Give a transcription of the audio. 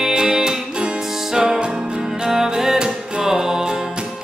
So inevitable.